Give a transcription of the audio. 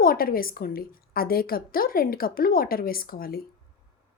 Water వేసుకోండి. అదే కప్తో 2 కప్పులు వాటర్ వేసుకోవాలి.